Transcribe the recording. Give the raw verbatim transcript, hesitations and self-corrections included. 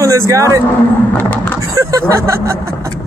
That's got it.